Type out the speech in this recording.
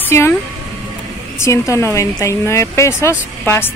199 pesos, pasta.